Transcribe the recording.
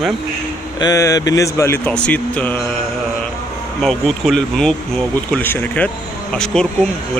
تمام. بالنسبة للتقسيط موجود كل البنوك، موجود كل الشركات. أشكركم.